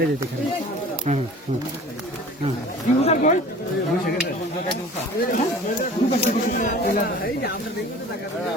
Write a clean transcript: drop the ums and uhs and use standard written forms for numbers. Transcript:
এই যে এখানে। হুম হুম হুম।